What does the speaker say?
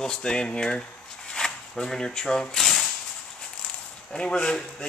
They'll stay in here. Put them in your trunk. Anywhere that they